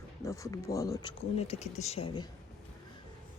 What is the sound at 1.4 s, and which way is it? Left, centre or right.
Speech, left.